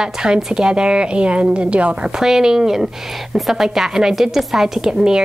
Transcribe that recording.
That time together and do all of our planning and stuff like that. And I did decide to get married.